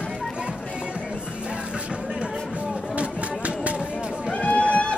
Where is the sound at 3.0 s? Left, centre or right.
Right.